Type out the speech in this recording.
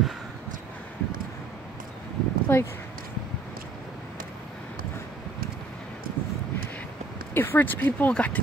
Like, if rich people got to